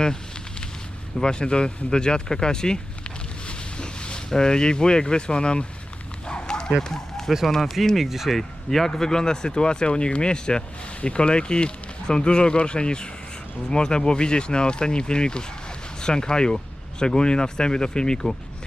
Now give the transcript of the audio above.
Właśnie do dziadka Kasi. Jej wujek wysłał nam filmik dzisiaj, jak wygląda sytuacja u nich w mieście i kolejki są dużo gorsze, niż można było widzieć na ostatnim filmiku z Szanghaju, szczególnie na wstępie do filmiku.